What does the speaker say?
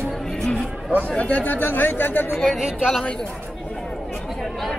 चल चल चल भाई, चल चल, तू चल हमें।